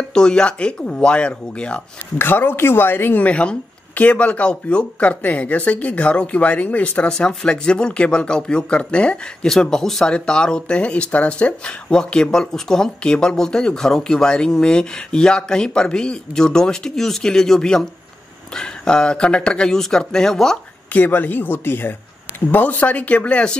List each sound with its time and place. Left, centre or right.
0.1 s speech: centre
2.1 s speech: left
3.3 s speech: left
20.9 s speech: left